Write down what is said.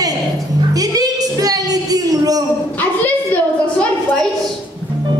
He didn't do anything wrong. At least there was a sword fight.